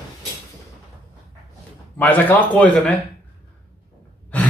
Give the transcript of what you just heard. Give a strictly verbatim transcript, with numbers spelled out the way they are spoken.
Mas aquela coisa, né?